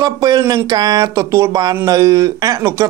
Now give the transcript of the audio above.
ស្របពេលនឹងការទទួលបាននូវអនុក្រឹត្យ។